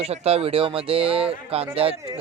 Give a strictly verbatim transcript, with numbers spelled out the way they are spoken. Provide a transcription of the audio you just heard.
शकता व्हिडिओमध्ये कांद्यात.